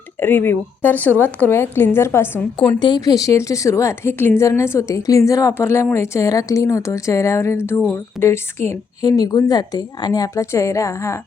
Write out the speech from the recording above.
Review. तर सुरुवात करूया क्लिन्झरपासून. कोणत्याही फेशियलची सुरुवात हे क्लिन्झरनेच होते. क्लिन्झर वापरल्यामुळे चेहरा क्लीन होतो, चेहऱ्यावरील धूळ, डेड स्किन हे निघून जाते आणि आपला चेहरा हा.